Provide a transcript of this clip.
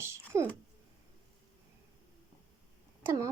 Hı. Tamam.